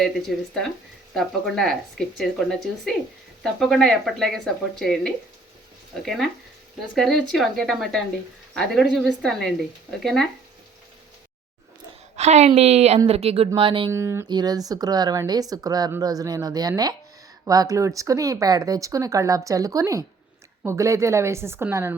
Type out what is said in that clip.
అయితే చూపిస్తాను. తప్పకుండా స్కిప్ చేయకుండా చూసి తప్పకుండా ఎప్పట్లాగే సపోర్ట్ చేయండి, ఓకేనా? రోజు కర్రీ వచ్చి వంకాయ టమాటా అండి, అది కూడా చూపిస్తానులేండి, ఓకేనా? హాయ్ అండి, అందరికీ గుడ్ మార్నింగ్. ఈరోజు శుక్రవారం అండి. శుక్రవారం రోజు నేను ఉదయాన్నే వాకులు ఉడ్చుకుని, పేడ తెచ్చుకుని, కళ్ళాపు చల్లుకుని ముగ్గులైతే ఇలా వేసేసుకున్నాను.